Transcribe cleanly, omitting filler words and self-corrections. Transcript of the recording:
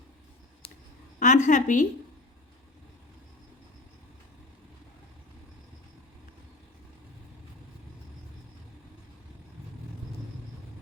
Unhappy.